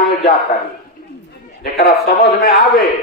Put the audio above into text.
में जाता नहीं, जरा समझ में आवे।